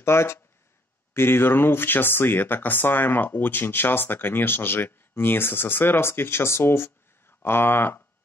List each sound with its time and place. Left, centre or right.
0.0 s speech: left